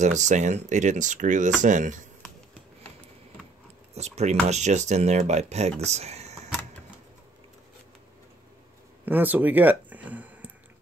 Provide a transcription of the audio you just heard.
I was saying, they didn't screw this in. It's pretty much just in there by pegs. And that's what we got.